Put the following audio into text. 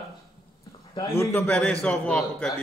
Mood तो पहले ही of कर दिया।